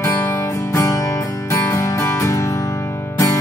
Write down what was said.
(no speech)